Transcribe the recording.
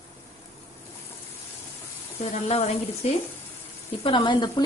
இது நல்லா வதங்கிடுச்சு. இப்போ நம்ம இந்த புளி